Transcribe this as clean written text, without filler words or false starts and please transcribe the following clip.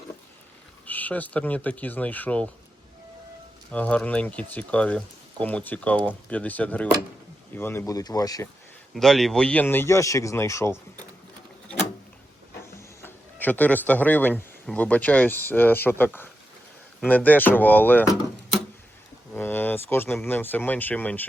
Шестерні такі знайшов. Гарненькі, цікаві. Кому цікаво, 50 гривень. І вони будуть ваші. Далі воєнний ящик знайшов. 400 гривень. Вибачаюсь, що так не дешево, але з кожним днем все менше і менше.